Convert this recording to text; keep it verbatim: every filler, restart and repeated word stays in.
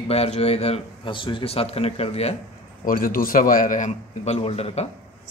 एक वायर जो है इधर फर्स्ट स्विच के साथ कनेक्ट कर दिया है और जो दूसरा वायर है हम बल्ब होल्डर का।